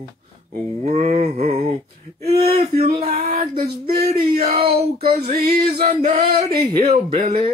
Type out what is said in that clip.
Whoa. If you like this video, 'cause he's a nerdy hillbilly.